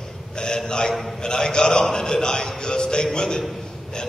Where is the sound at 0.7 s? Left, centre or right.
Left.